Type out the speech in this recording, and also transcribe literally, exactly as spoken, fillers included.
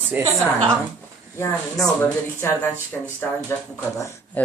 Eski Yani, yani ne olabilir? İçeriden çıkan işte ancak bu kadar.